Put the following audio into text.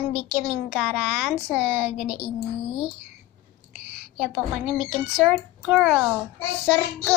Bikin lingkaran segede ini. Ya pokoknya bikin circle.